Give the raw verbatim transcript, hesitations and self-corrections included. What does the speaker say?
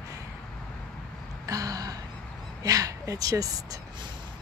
Uh, yeah, it's just.